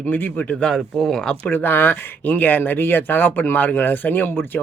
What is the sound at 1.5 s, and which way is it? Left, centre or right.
Speech, left.